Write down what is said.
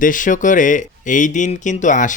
উদ্দেশ্য করে এই দিন কিন্তু।